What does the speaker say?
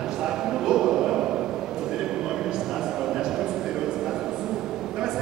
Destaque mudou o panorama. O poder econômico das cidades do Nordeste é muito superior às cidades do Sul. Então, essa